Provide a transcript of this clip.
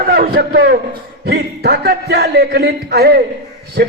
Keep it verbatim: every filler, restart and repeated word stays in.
जाऊ शकतो, ही ताकद त्या लेखणीत आहे.